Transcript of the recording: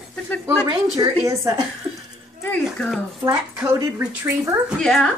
Well, Ranger is a There you go. Flat-coated retriever. Yeah.